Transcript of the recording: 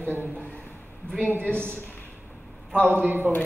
Can bring this proudly for my